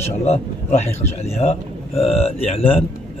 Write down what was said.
شاء الله راح يخرج عليها الإعلان.